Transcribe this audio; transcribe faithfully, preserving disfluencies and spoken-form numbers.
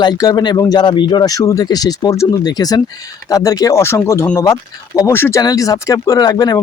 Like করবেন এবং যারা ভিডিওটা শুরু থেকে শেষ পর্যন্ত দেখেছেন তাদেরকে অসংখ্য ধন্যবাদ। অবশ্যই চ্যানেলটি সাবস্ক্রাইব করে রাখবেন এবং।